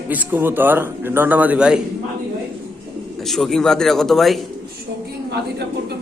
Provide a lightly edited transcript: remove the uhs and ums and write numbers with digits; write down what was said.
Piece কবুতর, নন্নামাদি ভাই? মাদি ভাই। শৌখিন মাদিরা কত ভাই? শৌখিন মাদিটা পড়বে।